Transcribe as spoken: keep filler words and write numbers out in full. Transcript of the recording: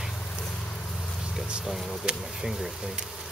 Just got stung a little bit in my finger, I think.